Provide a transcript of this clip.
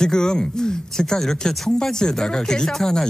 지금 제가 이렇게 청바지에다가 이렇게 니트 하나.